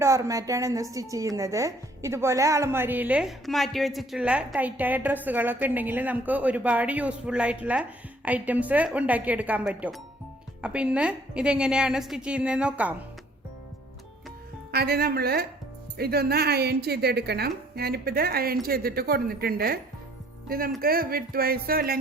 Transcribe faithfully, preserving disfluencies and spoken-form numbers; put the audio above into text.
ഡോർമാറ്റാണ് ഇന്ന് സ്റ്റിച്ച് ചെയ്യുന്നത്. ഇതുപോലെ അളമാരിയിൽ മാറ്റി വെച്ചിട്ടുള്ള ടൈറ്റായ ഡ്രസ്സുകളൊക്കെ ഉണ്ടെങ്കിൽ നമുക്ക് ഒരുപാട് യൂസ്ഫുള്ളായിട്ടുള്ള ഐറ്റംസ് ഉണ്ടാക്കിയെടുക്കാൻ പറ്റും. അപ്പോൾ ഇന്ന് ഇതെങ്ങനെയാണ് സ്റ്റിച്ച് ചെയ്യുന്നത് നോക്കാം. ആദ്യം നമ്മൾ ഇതൊന്ന് അയൺ ചെയ്തെടുക്കണം. ഞാനിപ്പോൾ ഇത് അയൺ ചെയ്തിട്ട് കൊടുത്തിട്ടുണ്ട്. ഇത് നമുക്ക് വിഡ്ത്ത് വൈസോ.